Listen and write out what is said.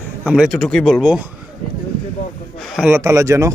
আমরা এতটুকুই বলবো, আল্লাহ তাআলা যেন।